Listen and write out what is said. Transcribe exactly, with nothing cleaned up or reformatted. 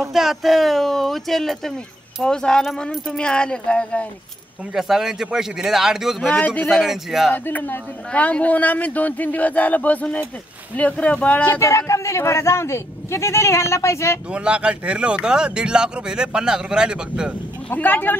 फक्त आता उचललं तुम्ही, पाऊस आला म्हणून तुम्ही आले काय काय नाही. तुमच्या सगळ्यांचे पैसे दिले, आठ दिवस भरले तुमच्या सगळ्यांची. हा. काम होऊन आम्ही दोन तीन दिवस झालं बसून येते, लेकर बाळा. किती रक्कम दिली बरं? जाऊन दे, किती दिली ह्यांना पैसे? दोन लाखाला ठरलं होतं, दीड लाख रुपये दिले, पन्नास रुपये राहिले फक्त. मग का ठेवले?